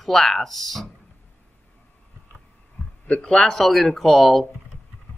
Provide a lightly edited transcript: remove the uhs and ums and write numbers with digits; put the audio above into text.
Class. The class I'm going to call